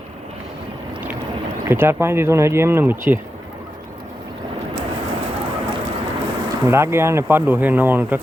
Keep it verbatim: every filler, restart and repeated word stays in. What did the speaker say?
કે ચાર પાંચ દી તો હજી એમને જ છે. લાગે આને પાડો છે નવ્વાણું ટકા.